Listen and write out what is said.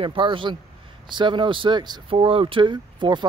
In person, 706-402-45.